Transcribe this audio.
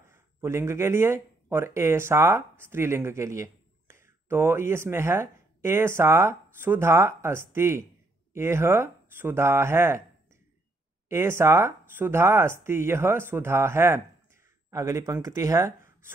Pulling के लिए और एषा स्त्रीलिंग के लिए। तो इसमें है एषा सुधा अस्ति, यह सुधा है। एषा सुधा अस्ति, यह सुधा है। अगली पंक्ति है।